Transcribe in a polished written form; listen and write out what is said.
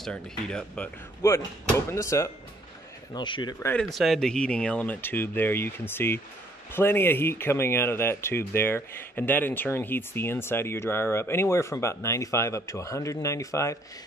Starting to heat up, but go ahead and open this up and I'll shoot it right inside the heating element tube there. You can see plenty of heat coming out of that tube there, and that in turn heats the inside of your dryer up anywhere from about 95 up to 195.